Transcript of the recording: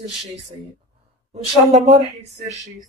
شيء سيء، وإن شاء الله ما رح يصير شيء.